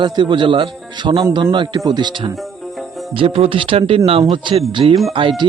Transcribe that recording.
উপজেলার স্বনামধন্য একটি প্রতিষ্ঠান, যে প্রতিষ্ঠানটির নাম হচ্ছে ড্রিম IT.